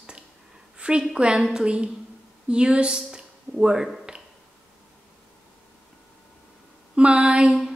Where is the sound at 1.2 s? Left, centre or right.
Centre.